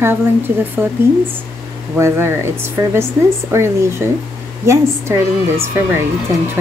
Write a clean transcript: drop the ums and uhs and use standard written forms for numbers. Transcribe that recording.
Traveling to the Philippines, whether it's for business or leisure? Yes, starting this February 10,